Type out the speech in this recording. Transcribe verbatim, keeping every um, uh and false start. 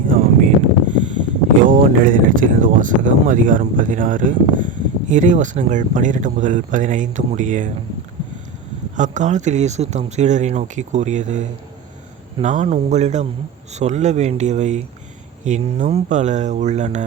ஆமீன். யோவான் எழுதிய நற்செய்தியிலிருந்து வாசகம், அதிகாரம் பதினாறு, இறை வசனங்கள் பனிரெண்டு முதல் பதினைந்து முடிய. அக்காலத்தில் இயேசு தம் சீடரை நோக்கி கூறியது: நான் உங்களிடம் சொல்ல வேண்டியவை இன்னும் பல உள்ளன.